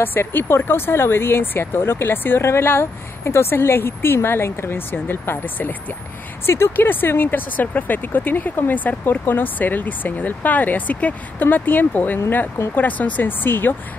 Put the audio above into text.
Hacer. Y por causa de la obediencia a todo lo que le ha sido revelado, entonces legitima la intervención del Padre Celestial. Si tú quieres ser un intercesor profético, tienes que comenzar por conocer el diseño del Padre. Así que toma tiempo con un corazón sencillo.